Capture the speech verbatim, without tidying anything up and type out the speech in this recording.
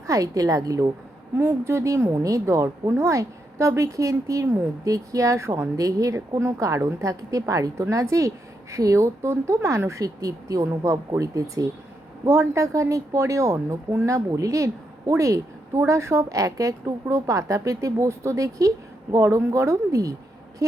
খাইতে লাগিল। মুখ যদি মনের দর্পণ হয়, তবে ক্ষেন্তির মুখ দেখিয়া সন্দেহের কোনো কারণ থাকিতে পারিত না যে সে অত্যন্ত মানসিক তৃপ্তি অনুভব করিতেছে। ঘণ্টাখানেক পরে অন্নপূর্ণা বলিলেন, ওরে তোরা সব এক এক টুকরো পাতা পেতে বসতো দেখি, গরম গরম দিই।